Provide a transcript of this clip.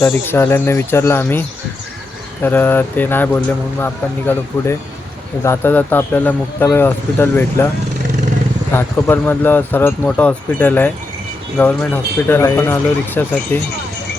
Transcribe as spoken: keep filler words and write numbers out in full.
त्या रिक्षावाल्यांना विचारलं आम्ही, तर ते नाही बोलले, म्हणून मग आपण निघालो पुढे. जाता जाता आपल्याला मुक्ताबाई हॉस्पिटल भेटलं. घाटकोपरमधलं सर्वात मोठं हॉस्पिटल आहे, गव्हर्मेंट हॉस्पिटल आहे. आपण आलो रिक्षासाठी.